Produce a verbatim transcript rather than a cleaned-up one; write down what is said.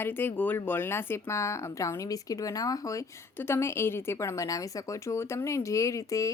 આ રીતે goal બોલના શેપમાં brownie biscuit બનાવવા હોય તો તમે એ રીતે પણ બનાવી શકો છો. તમને જે રીતે.